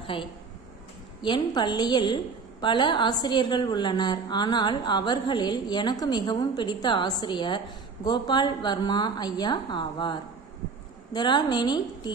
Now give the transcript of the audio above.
है. என் பள்ளியில் பல ஆசிரியர்கள் உள்ளனர். ஆனால் அவர்களில் எனக்கு மிகவும் பிடித்த ஆசிரியர் கோபால் வர்மா ஐயா ஆவார். There are many.